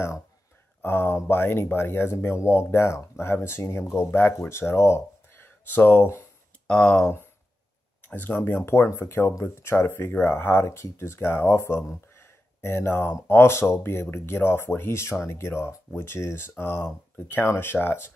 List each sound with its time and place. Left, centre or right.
0.8 s speech: left
6.7 s speech: centre
8.1 s speech: left